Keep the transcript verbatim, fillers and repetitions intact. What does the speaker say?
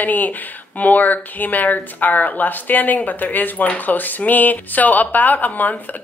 Many more Kmarts are left standing, but there is one close to me. So about a month